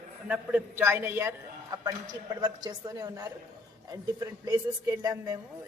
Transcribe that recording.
ఉన్నప్పుడు జాయిన్ అయ్యారు. అప్పటి నుంచి ఇప్పటి వరకు చేస్తూనే ఉన్నారు. అండ్ డిఫరెంట్ ప్లేసెస్కి వెళ్ళాం మేము.